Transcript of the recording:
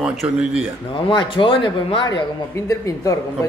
A Chone hoy día. No vamos a Chone, pues Mario, como pinta el pintor, compadre.